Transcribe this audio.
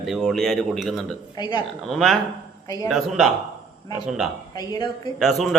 അടിപൊളിയായിട്ട് കുടിക്കുന്നുണ്ട്. അമ്മമ്മ, രസമുണ്ടോ? രസമുണ്ടോ? രസമുണ്ടോ?